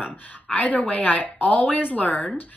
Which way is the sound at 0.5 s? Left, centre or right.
Left.